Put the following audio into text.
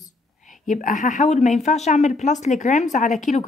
يبقى هحاول ما ينفعش اعمل plus ل grams على كيلو.